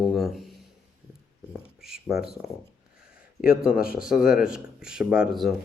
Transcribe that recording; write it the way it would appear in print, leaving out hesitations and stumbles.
No, proszę bardzo. O. I oto nasza sadzareczka, proszę bardzo.